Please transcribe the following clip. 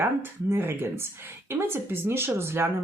Nirgends. І ми це пізніше розглянемо.